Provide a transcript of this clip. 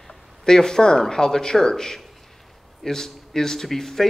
They affirm how the church is to be faithful.